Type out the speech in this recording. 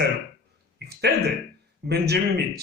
I wtedy będziemy mieć.